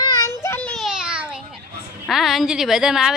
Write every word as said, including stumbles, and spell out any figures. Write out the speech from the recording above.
અંજલિ આવે. હા, અંજલિ બધામાં આવે.